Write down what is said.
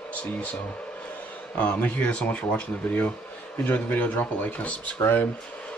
See, so thank you guys so much for watching the video. If you enjoyed the video, drop a like and subscribe.